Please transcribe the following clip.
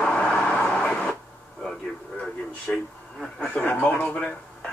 I gotta get in shape. The remote over there?